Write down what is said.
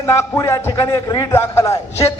नागपूर या ठिकाणी एक रीट दाखल आहे.